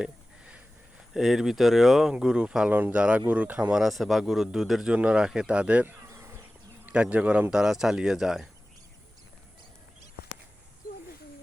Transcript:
এর ভিতরেও গরু পালন, যারা গরুর খামার আছে বা গরুর দুধের জন্য রাখে তাদের কার্যক্রম তারা চালিয়ে যায়।